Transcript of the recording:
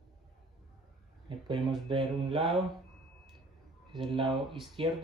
Ahí podemos ver un lado, es el lado izquierdo.